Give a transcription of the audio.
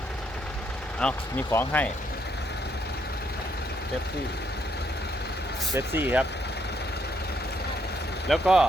เอามีของให้ เป๊ปซี่ เป๊ปซี่ครับ แล้วก็